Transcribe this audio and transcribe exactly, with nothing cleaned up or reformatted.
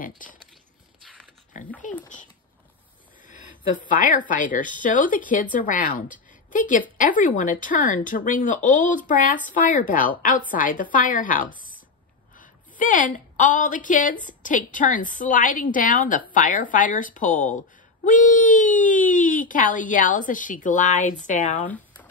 Turn the page. The firefighters show the kids around. They give everyone a turn to ring the old brass fire bell outside the firehouse. Then all the kids take turns sliding down the firefighter's pole. Whee! Callie yells as she glides down.